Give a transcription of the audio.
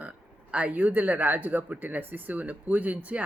ఆ యూదుల రాజుగా పుట్టిన శిశువును పూజించి.